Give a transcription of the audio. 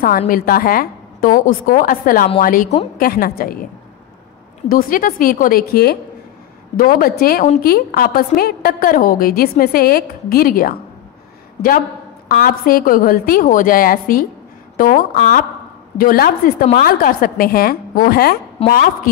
इंसान मिलता है तो उसको अस्सलामु अलैकुम कहना चाहिए। दूसरी तस्वीर को देखिए, दो बच्चे, उनकी आपस में टक्कर हो गई जिसमें से एक गिर गया। जब आपसे कोई गलती हो जाए ऐसी तो आप जो लफ्ज़ इस्तेमाल कर सकते हैं वो है माफ़।